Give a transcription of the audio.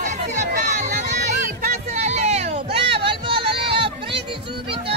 La palla, dai, passala a Leo, bravo, al volo Leo, prendi subito.